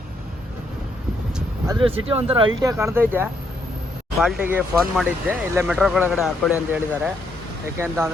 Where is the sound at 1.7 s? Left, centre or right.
Centre.